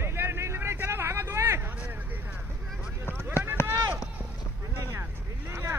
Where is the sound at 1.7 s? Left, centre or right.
Right.